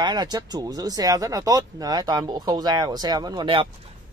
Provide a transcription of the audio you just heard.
Cái là chất chủ giữ xe rất là tốt. Đấy, toàn bộ khâu da của xe vẫn còn đẹp.